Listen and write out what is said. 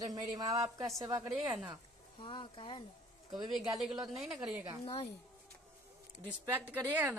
मेरी माँ बाप का सेवा करिएगा ना? हाँ, काहे ना। कभी भी गाली गलौज नहीं ना करिएगा? नहीं। रिस्पेक्ट करिएगा ना?